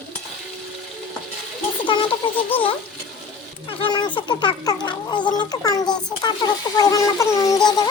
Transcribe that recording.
বেশি টমেটো কুচি দিলে পাঁঠার মাংস একটু টক টক লাগে, ওই জন্য একটু কম দিয়েছি। তারপর একটু পরিমাণ মতো নুন দিয়ে দেবো।